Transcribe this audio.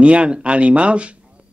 N'hi ha animals.